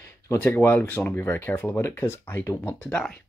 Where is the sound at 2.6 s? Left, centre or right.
Left.